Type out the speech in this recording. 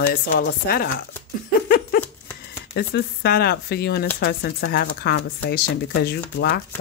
It's all a setup. It's a setup for you and this person to have a conversation because you blocked